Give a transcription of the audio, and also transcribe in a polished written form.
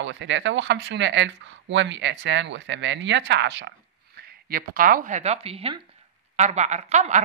552,218. يبقاو هذا فيهم أربع أرقام.